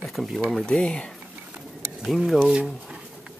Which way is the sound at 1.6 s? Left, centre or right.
Centre.